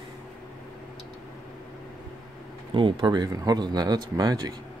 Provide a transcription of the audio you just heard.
Oh, probably even hotter than that. That's magic.